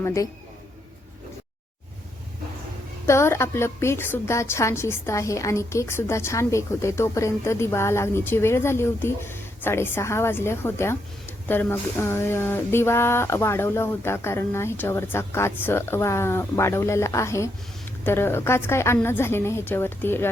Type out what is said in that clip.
मध्ये. तर आपलं पीठसुद्धा छान शिजतं आहे आणि केकसुद्धा छान बेक होते. तोपर्यंत दिवा लागण्याची वेळ झाली होती, 6:30 वाजल्या होत्या. तर मग दिवा वाढवला होता, कारण ह्याच्यावरचा काच वाढवलेला आहे. तर काच काय आणणं झाले नाही ह्याच्यावरती.